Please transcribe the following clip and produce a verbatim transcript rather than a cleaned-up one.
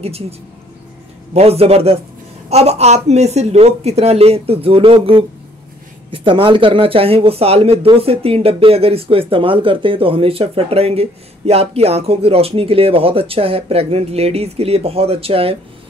की चीज़, बहुत ज़बरदस्त। अब आप में से लोग कितना लें, तो जो लोग इस्तेमाल करना चाहें वो साल में दो से तीन डब्बे अगर इसको इस्तेमाल करते हैं तो हमेशा फिट रहेंगे। ये आपकी आंखों की रोशनी के लिए बहुत अच्छा है, प्रेग्नेंट लेडीज़ के लिए बहुत अच्छा है।